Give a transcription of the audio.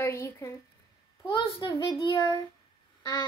You can pause the video.